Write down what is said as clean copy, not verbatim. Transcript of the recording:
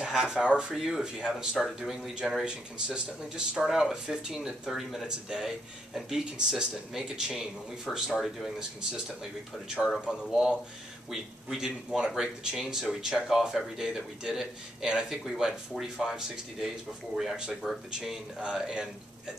A half hour for you if you haven't started doing lead generation consistently. Just start out with 15 to 30 minutes a day and be consistent. Make a chain. When we first started doing this consistently, we put a chart up on the wall. We didn't want to break the chain, so we check off every day that we did it. And I think we went 45, 60 days before we actually broke the chain. And